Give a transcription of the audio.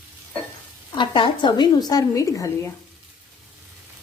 आता चवीनुसार मीठ घालूया.